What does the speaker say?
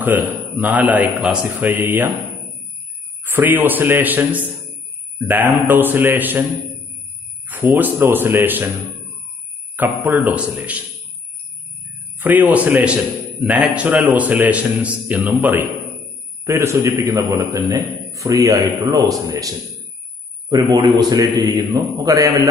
നാലായി ക്ലാസിഫൈ ചെയ്യാം. Free oscillations, damped oscillation, forced oscillation, coupled oscillation. Free oscillation natural oscillations എന്നും പറയും. പേര് സൂചിപ്പിക്കുന്ന പോലെ തന്നെ ഫ്രീ ആയിട്ടുള്ള ഓസിലേഷൻ. ഒരു ബോഡി ഓസിലേറ്റ് ചെയ്യുന്നു. നമുക്കറിയാം, എല്ലാ